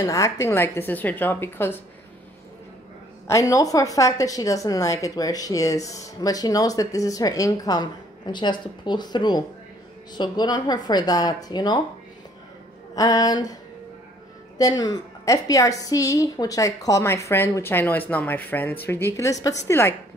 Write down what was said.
Acting like this is her job, because I know for a fact that she doesn't like it where she is, but she knows that this is her income and she has to pull through. So good on her for that, you know? And then FBRC, which I call my friend, which I know is not my friend, it's ridiculous, but still I